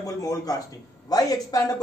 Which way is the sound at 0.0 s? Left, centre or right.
Left.